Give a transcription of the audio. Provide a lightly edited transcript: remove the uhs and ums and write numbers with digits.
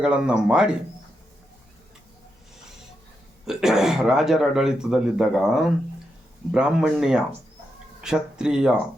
ಗಳನ್ನು ಮಾಡಿ ರಾಜರ ಆಡಳಿತದಲ್ಲಿದ್ದಾಗ ಬ್ರಾಹ್ಮಣ್ಯ, ಕ್ಷತ್ರಿಯ.